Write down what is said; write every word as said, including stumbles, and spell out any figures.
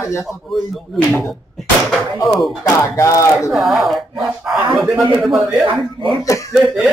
Essa foi incluída. Ô, cagada. Você vai para ele? Certeza.